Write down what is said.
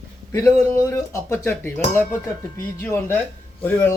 പിന്നെ വരുന്ന ഒരു അപ്പച്ചട്ടി, വെള്ളപ്പച്ചട്ടി, PGOന്റെ ഒരു വെള്ള.